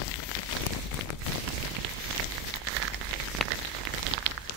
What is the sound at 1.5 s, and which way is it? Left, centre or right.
Rain on surface, right.